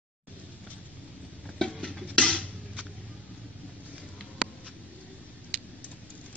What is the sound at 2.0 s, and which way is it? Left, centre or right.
Music, centre.